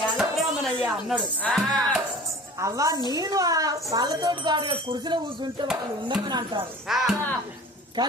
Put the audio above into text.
బ్రాహ్మణయ్య అన్నాడు. అవ్వా, నేను వాళ్ళతో పాటుగా కుర్చీలో కూర్చుంటే వాళ్ళు ఉండమని అంటారు. కానీ.